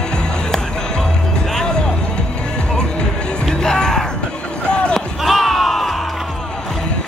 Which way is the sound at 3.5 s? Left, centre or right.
Centre.